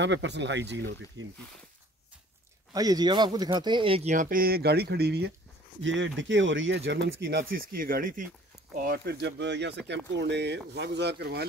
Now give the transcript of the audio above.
यहाँ पे personal hygiene होती थी इनकी। आइए जी, अब आपको दिखाते हैं, एक यहाँ पे गाड़ी खड़ी हुई है, ये डिके हो रही है, जर्मन्स की, नाज़ीज़ की ये गाड़ी थी। और फिर जब यहाँ से कैंपको ने वागुजार करवा।